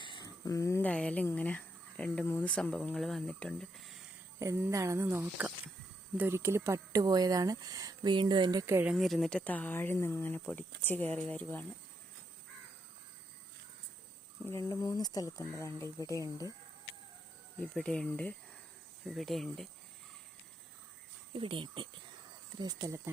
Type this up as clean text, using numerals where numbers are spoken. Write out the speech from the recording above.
എന്തായാലും ഇങ്ങനെ 2-3 സംഭവങ്ങൾ വന്നിട്ടുണ്ട്. എന്താണെന്ന് നോക്കാം. ഇതൊരിക്കലും പട്ടുപോയതാണ്. വീണ്ടും അതിന്റെ കിഴങ്ങിരുന്നിട്ട് താഴെ നിന്നിങ്ങനെ പൊടിച്ച് കയറി വരുവാണ്. 2-3 സ്ഥലത്തുണ്ട്. ദാണ്ട് ഇവിടെയുണ്ട്, ഇവിടെയുണ്ട്, ഇവിടെയുണ്ട്, ഇവിടെയുണ്ട്. ഇത്രയും സ്ഥലത്താണ്.